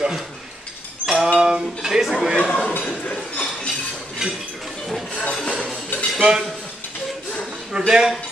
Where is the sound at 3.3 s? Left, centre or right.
Left.